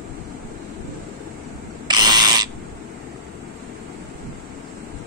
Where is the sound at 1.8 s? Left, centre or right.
Centre.